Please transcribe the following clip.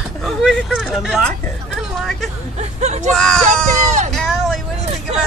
Unlock it. Unlock it. Wow. Allie, what do you think about